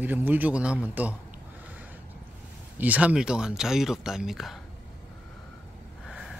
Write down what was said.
이런 물 주고 나면 또 2, 3일 동안 자유롭다 아닙니까?